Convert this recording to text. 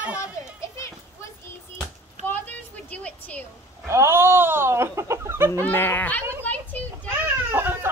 Mother, if it was easy, fathers would do it too. Oh! Nah. I would like to dedicate.